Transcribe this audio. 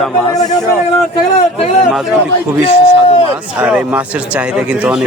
মাছগুলি খুবই সুস্বাদু মাছ, আর এই মাছের চাহিদা কিন্তু অনেক।